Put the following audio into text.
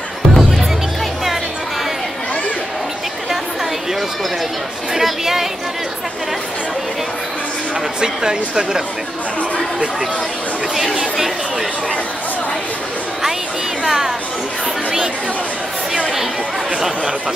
告知に書いてあるので見てください。よろしくお願いします。グラビアアイドル桜しおりです。ツイッター、インスタグラムね、ぜひぜひ。ぜひぜひ。ID はスイートしおり。